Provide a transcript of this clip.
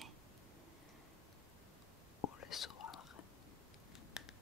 Ou le soir.